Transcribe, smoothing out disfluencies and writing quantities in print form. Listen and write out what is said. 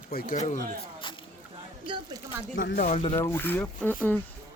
പൈക്കാരെ നല്ല ആളുണ്ടല്ലേ ഊട്ടിയില്.